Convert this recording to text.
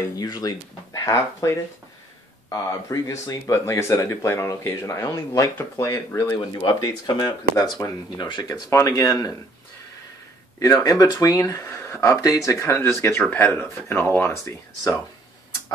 Usually have played it previously, but like I said, I do play it on occasion. I only like to play it really when new updates come out, because that's when, you know, shit gets fun again, and, you know, in between updates, it kind of just gets repetitive, in all honesty. So,